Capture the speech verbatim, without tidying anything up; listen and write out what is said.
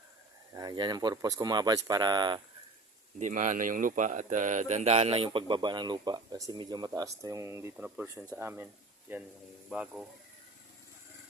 Uh, yan ang purpose ko mga buds, para hindi maano yung lupa at uh, dandahan lang yung pagbaba ng lupa kasi medyo mataas na yung dito na portion sa amin. Yan yung bago.